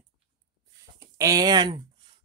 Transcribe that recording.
And